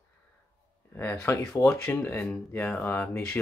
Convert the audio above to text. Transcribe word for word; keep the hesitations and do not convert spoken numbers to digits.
Uh, thank you for watching, and yeah, uh, make sure.